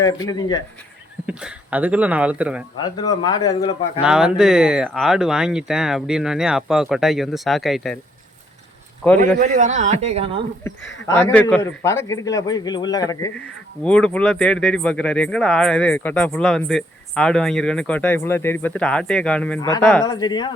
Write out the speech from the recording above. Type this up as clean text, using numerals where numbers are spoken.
Bill திங்க. அதுக்குள்ளே நான் வளர்த்துருவேன். வளர்த்துருவ மாடு அதுக்குள்ள. நான் வந்து ஆடு வாங்கிட்டேன் அப்படின்னோடனே அப்பா கொட்டாய்க்கு வந்து சாக்காயிட்டார். கோழி கோழி வேணாம், ஆட்டே காணோம். வந்து ஒரு படம் கிடுக்கல போய் உள்ள கிடக்கு. வீடு ஃபுல்லாக தேடி தேடி பார்க்குறாரு, எங்கடா இது கொட்டா ஃபுல்லாக வந்து ஆடு வாங்கியிருக்கேன்னு. கொட்டாய் ஃபுல்லாக தேடி பார்த்துட்டு ஆட்டையே காணுமேன்னு பார்த்தா தெரியும்.